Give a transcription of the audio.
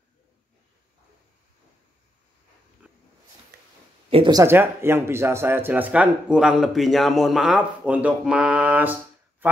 Itu saja yang bisa saya jelaskan, kurang lebihnya mohon maaf. Untuk Mas.